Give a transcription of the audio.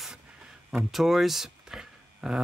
On toys.